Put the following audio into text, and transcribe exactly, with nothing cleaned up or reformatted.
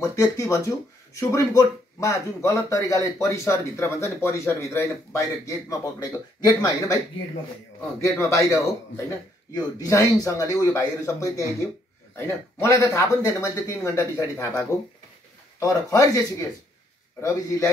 म त्यति भन्छु। सुप्रिम कोर्टमा जुन गलत तरिकाले परिसरभित्र भन्छ नि, परिसरभित्र होइन बाहिर गेटमा पक्रेको, गेटमा होइन भाइ, गेटमा गेटमा बाहिर हो होइन, यो डिजाइनसँगले उयो भाइहरू सबै त्यहीँ थियो होइन। मलाई त थाहा पनि थिएन, मैले त तिन घन्टा पछाडि थाहा पाएको। तर खैर जेसुकै होस्, रविजीलाई।